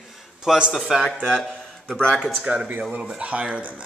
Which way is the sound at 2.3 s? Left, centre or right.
Centre.